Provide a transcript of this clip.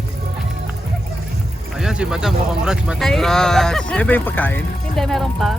Ayan si Madam, oh, congrats Madam. Congrats. Yan ba yung pagkain? Hindi, meron pa.